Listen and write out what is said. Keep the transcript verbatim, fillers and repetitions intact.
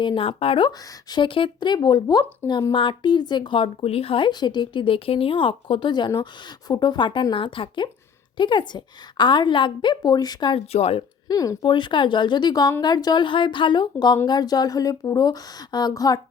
না পারো সেক্ষেত্রে বলবো মাটির যে ঘটগুলি হয় সেটি একটি দেখে নিও, অক্ষত যেন ফুটো ফাটা না থাকে, ঠিক আছে। আর লাগবে পরিষ্কার জল। হুম, পরিষ্কার জল, যদি গঙ্গার জল হয় ভালো, গঙ্গার জল হলে পুরো ঘর।